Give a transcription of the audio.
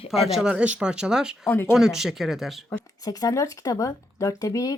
Parçalar, eş parçalar 13 13 eder. şeker eder. 84 kitabı 4'te 1'i.